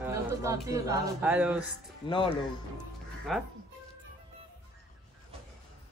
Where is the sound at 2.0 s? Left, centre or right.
Centre.